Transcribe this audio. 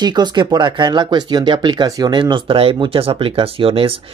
Chicos, que por acá en la cuestión de aplicaciones nos trae muchas aplicaciones.